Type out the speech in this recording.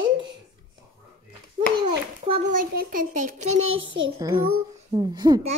When you like scrub like this and they finish in school.